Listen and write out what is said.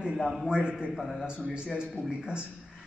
La muerte para las universidades públicas.